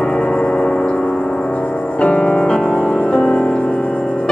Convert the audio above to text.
(no speech)